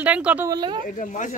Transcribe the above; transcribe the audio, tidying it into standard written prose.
Tank কত বললে? এটা মাছ।